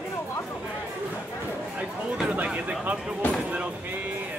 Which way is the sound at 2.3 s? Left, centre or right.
Centre.